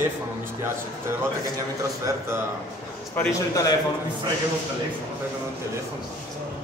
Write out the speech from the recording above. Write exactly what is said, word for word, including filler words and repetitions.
Telefono, mi spiace, tutte le volte che andiamo in trasferta sparisce il telefono. Mi fregano il telefono. Fregano il telefono.